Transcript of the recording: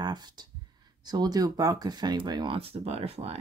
So we'll do a buck if anybody wants the butterfly.